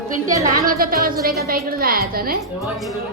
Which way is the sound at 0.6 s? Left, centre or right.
Right.